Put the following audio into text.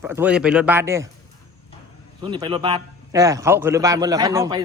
สมมุติไปรถบัสเด้ ส่วนนี้ไปรถบัส เออเขาขึ้นรถบัสหมดแล้วคันหนึง ให้เขาไป